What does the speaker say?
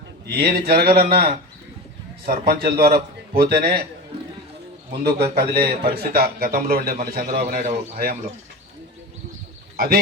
ఏది జరగాలన్నా సర్పంచుల ద్వారా పోతేనే ముందుకు కదిలే పరిస్థితి గతంలో ఉండే మన చంద్రబాబు నాయుడు హయాంలో. అదే.